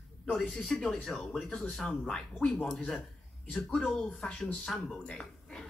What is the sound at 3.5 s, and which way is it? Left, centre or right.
Speech, centre.